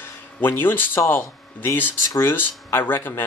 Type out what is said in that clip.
When you install these screws, I recommend